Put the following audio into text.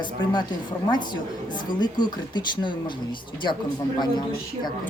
Сприймати інформацію з великою критичною можливістю. Дякую вам, пані Алло. Дякую.